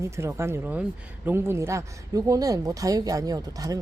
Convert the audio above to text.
들어간 이런 롱분이라 요거는 뭐 다육이 아니어도 다른.